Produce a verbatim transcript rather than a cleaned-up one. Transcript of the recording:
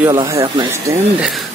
ये वाला है अपना स्टैंड।